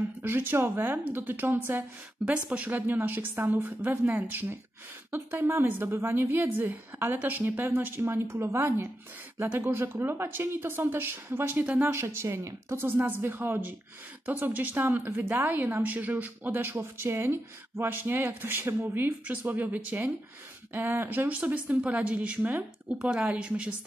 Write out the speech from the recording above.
życiowe dotyczące bezpośrednio naszych stanów wewnętrznych. No tutaj mamy zdobywanie wiedzy, ale też niepewność i manipulowanie, dlatego że Królowa Cieni to są też właśnie te nasze cienie, to co z nas wychodzi, to co gdzieś tam wydaje nam się, że już odeszło w cień, właśnie jak to się mówi, w przysłowiowy cień, że już sobie z tym poradziliśmy, uporaliśmy się z